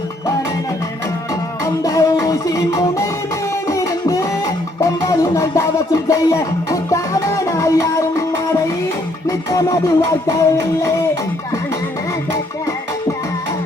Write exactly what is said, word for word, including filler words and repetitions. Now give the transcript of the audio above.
தானே நன்னே நானா. அந்த ஊசி முனை மேலிருந்து ஒன்பது நாள் தவசும் செய்ய உத்தமனார் யாரும் அதை நித்தமது பார்க்கவில்லை. காணன.